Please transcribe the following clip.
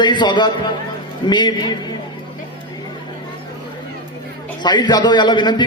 स्वागत मी साहिल जाधव याला विनंती.